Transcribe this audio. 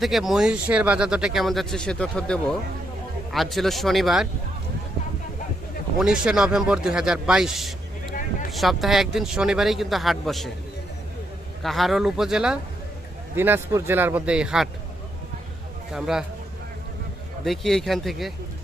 থেকে মহিষের বাজার দরটা কেমন যাচ্ছে সে তথ্য দেব। আজ ছিল শনিবার 19শে নভেম্বর 2022। সপ্তাহে একদিন শনিবারেই কিন্তু হাট বসে। কাহারোল উপজেলা, দিনাজপুর জেলার মধ্যে এই হাট। আমরা দেখি এইখান থেকে।